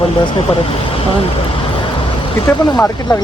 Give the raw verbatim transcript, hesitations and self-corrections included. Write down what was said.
पण बसने परत. हो ना. तिथे पण मार्केट लागलं.